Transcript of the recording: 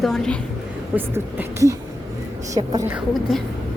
Далі. Ось тут такі ще переходи.